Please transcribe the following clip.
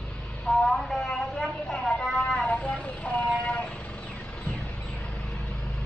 หอมแดงกระเทียมพริกแห้งอะจ้ากระเทียมพริกแห้ง